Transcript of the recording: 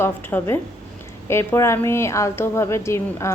Soft হবে। এরপর আমি আলতোভাবে ডিম